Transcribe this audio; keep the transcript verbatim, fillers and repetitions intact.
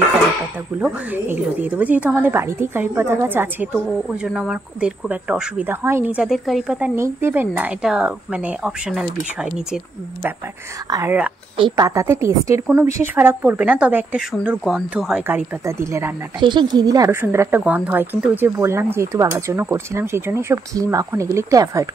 কারি পাতাগুলো এগুলো দিয়ে দেবো। যেহেতু আমাদের বাড়িতেই কারি পাতা গাছ আছে, তো ওই জন্য আমাদের খুব একটা অসুবিধা হয়নি। যাদের কারি পাতা নেই দেবেন না, এটা মানে অপশনাল বিষয়, নিজের ব্যাপার। আর এই পাতাতে টেস্টের কোনো বিশেষ ফারাক পড়বে না, তবে একটা সুন্দর গন্ধ হয় কারি পাতা দিলে রান্নাটা। শেষে ঘি দিলে আরও সুন্দর একটা গন্ধ হয়, কিন্তু ওই যে বললাম যেহেতু বাবার জন্য করছিলাম সেই জন্য এইসব ঘি মাখন এগুলো একটু অ্যাভয়েড।